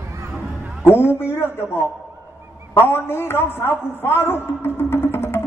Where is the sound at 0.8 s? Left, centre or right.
Left.